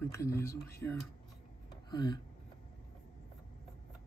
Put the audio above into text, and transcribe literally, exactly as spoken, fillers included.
Mechanism here. Oh, yeah.